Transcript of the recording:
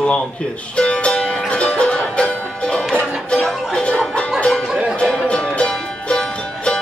Long kiss.